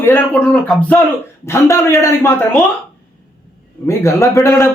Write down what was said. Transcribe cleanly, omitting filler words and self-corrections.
వేల కోట్ల రూపాయల కబ్జాలు దందాలు చేయడానికి మాత్రము మీ గల్లపేటల.